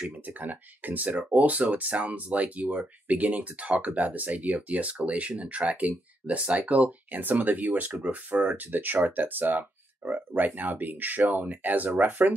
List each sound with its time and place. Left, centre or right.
0.0 s speech: right